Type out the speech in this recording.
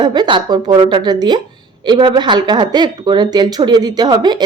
হবে। তারপর পরোটাটা দিয়ে এইভাবে হালকা হাতে একটু করে তেল ছড়িয়ে দিতে হবে।